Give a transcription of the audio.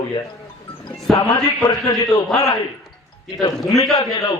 सामाजिक प्रश्न जिथं उभा राहील तिथं भूमिका घ्यायला.